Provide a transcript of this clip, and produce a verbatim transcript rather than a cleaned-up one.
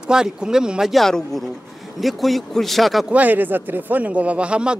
Twari kumwe mu majyaruguru, ndi gushaka kubahereza telefone ngo babahamagare.